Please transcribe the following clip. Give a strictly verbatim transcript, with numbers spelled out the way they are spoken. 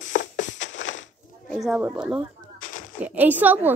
အိမ်ဆောက်ဖို့ပေါ့နော်။ကဲအိမ်ဆောက်ဖို့။